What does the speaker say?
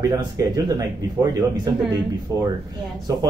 Bilang schedule the night before, di ba? Minsan the day before. Yes. So, kung